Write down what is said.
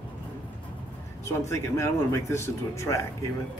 So I'm thinking, man, I want to make this into a track.